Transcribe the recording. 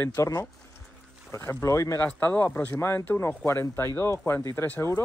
Entorno. Por ejemplo, hoy me he gastado aproximadamente unos 42, 43 euros.